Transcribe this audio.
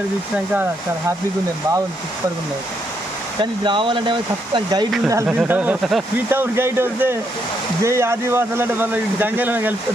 చూసినాక చాలా హ్యాపీగా ఉంది, బాగుంది, సూపర్గా ఉంది. కానీ ఇది రావాలంటే ఖచ్చితంగా గైడ్ ఉండాలి. వితౌట్ గైడ్ వస్తే జై ఆదివాసులు అంటే మనం జంగల్లో కలిసి.